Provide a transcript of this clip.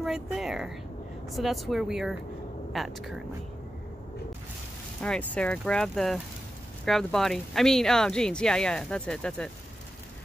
Right there. So that's where we are at currently. All right, Sarah, grab the body. I mean, jeans. Yeah, that's it, that's it.